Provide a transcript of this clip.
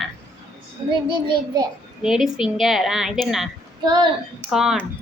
Ladies finger. இது என்ன? Corn.